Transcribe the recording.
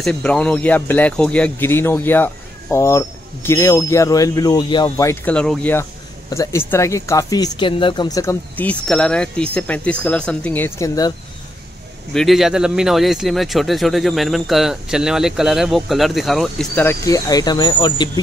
जैसे ब्राउन हो गया, ब्लैक हो गया, ग्रीन हो गया और ग्रे हो गया, रॉयल ब्लू हो गया, वाइट कलर हो गया। मतलब इस तरह के काफ़ी इसके अंदर कम से कम 30 कलर है, 30 से 35 कलर समथिंग है इसके अंदर। वीडियो ज़्यादा लंबी ना हो जाए इसलिए मैं छोटे छोटे जो मेन मेन चलने वाले कलर है वो कलर दिखा रहा हूँ। इस तरह के आइटम है और डिब्बी।